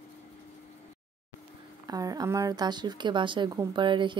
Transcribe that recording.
আর আমার তাশরিফকে বাসায় ঘুম পাড়ায় রেখে